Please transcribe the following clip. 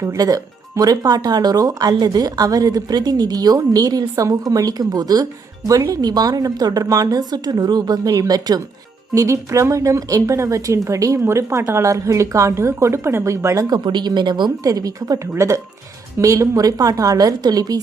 உள்ளது. முறைப்பாட்டாளரோ அல்லது அவரது பிரதிநிதியோ நேரில் சமூகம் அளிக்கும் போது வெள்ள நிவாரணம் தொடர்பான சுற்று நிரூபங்கள் மற்றும் நிதி பிரமாணம் என்பனவற்றின்படி முறைப்பாட்டாளர்களுக்கான கொடுப்பனவை வழங்க முடியும் எனவும் தெரிவிக்கப்பட்டுள்ளது. மேலும் முறைப்பாட்டாளர் தொலைபேசி